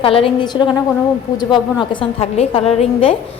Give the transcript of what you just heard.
Colouring দিয়েছিল কেন, কোনো পুজো পার্বণ অকেশন থাকলেই কালারিং দেয়।